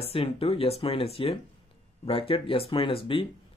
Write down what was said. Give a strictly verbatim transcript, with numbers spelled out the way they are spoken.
S into S minus A bracket S minus B.